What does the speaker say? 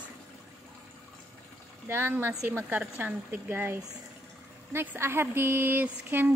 Dan masih mekar cantik guys. Next I have this.